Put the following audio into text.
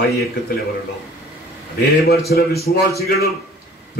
இயக்கத்தில் வரணும். அதே மாதிரி சில விசுவாசிகளும்.